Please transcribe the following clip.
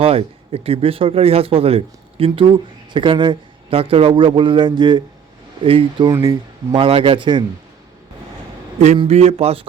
হয় একটি বেসরকারি হাসপাতালে, কিন্তু সেখানে ডাক্তারবাবুরা বলে দেন যে এই তরুণী মারা গেছেন। MBA pass.